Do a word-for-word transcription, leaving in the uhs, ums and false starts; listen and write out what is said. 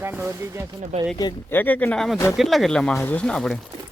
કામે વર્ગી ગયા છે ને ભાઈ. એક એક એક એક આમાં કેટલા કેટલા માણસ છે ને આપણે.